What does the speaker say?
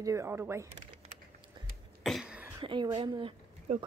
Do it all the way. Anyway, I'm gonna go.